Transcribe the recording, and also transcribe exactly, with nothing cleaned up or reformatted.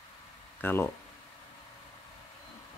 Kalau.